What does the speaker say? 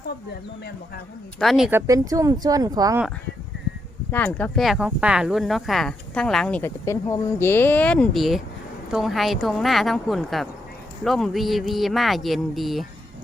ครบเดือนโมแมนบอกค่ะพรุ่งนี้ ตอนนี้ก็เป็นชุมชนของ ร้านกาแฟของป้ารุ่นเนาะค่ะทั้งหลังนี่ก็จะเป็นโฮมเย็นดีทงไฮทงหน้าทั้งพุ่นกับ ร่มวีวีมาเย็นดี